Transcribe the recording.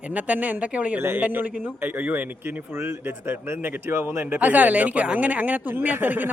എന്നെ തന്നെ എന്തൊക്കെ വിളിക്കും, കുണ്ടൻ വിളിക്കുന്നു. അയ്യോ, എനിക്കിനി ഫുൾ രജിത്തേട്ടന് നെഗറ്റീവ് ആവുമെന്ന് എന്റെ അത് സാരമില്ല, എനിക്ക് അങ്ങനെ തുമ്മിയാ തെറിക്കുന്ന.